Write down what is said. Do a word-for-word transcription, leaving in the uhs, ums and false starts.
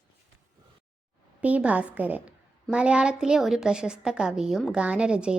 P. Bhaskaran മലയാളത്തിലെ ഒരു പ്രശസ്ത കവിയും ഗാനരചയിതാവുമാണ്.